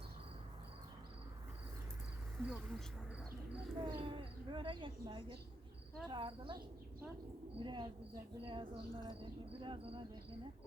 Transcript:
Yorulmuşlar herhalde. Ben börek ekmeğe git. Çağırdılar. Ha? Biraz bize, biraz onlara dedi, biraz ona dedi.